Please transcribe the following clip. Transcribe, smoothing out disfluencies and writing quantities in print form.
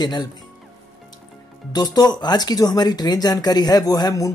Channel में। दोस्तों, आज की जो हमारी ट्रेन जानकारी है वो है।